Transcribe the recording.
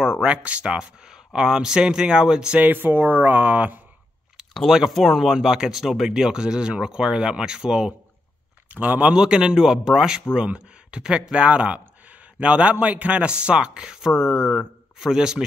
Sportrec's stuff. Same thing I would say for like a 4-in-1 bucket's no big deal because it doesn't require that much flow. I'm looking into a brush broom to pick that up. Now that might kind of suck for this machine.